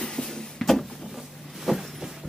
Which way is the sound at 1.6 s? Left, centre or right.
Centre.